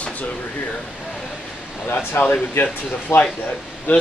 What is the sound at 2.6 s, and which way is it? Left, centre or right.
Speech, left.